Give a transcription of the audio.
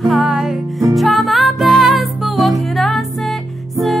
I try my best, but what can I say?